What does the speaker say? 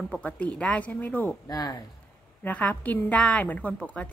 ปกติได้ใช่ไหมลูก ได้ นะครับ กินได้เหมือนคนปก